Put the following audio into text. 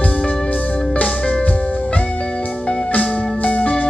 (no speech)